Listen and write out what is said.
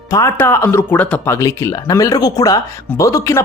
ಪಾಠ ಅಂದ್ರೂ ಕೂಡ ತಪ್ಪಾಗ್ಲಿಕ್ಕಿಲ್ಲ. ನಮ್ಮೆಲ್ಲರಿಗೂ ಕೂಡ ಬದುಕಿನ.